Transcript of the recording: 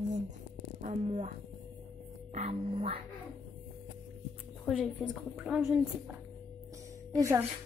Mienne. À moi. À moi. Pourquoi j'ai fait ce gros plan, je ne sais pas. Déjà.